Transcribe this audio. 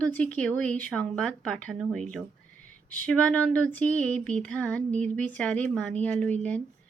শিবানন্দজিকেও এই সংবাদ পাঠানো হইল। শিবানন্দজি এই বিধান নির্বিচারে মানিয়া লইলেন।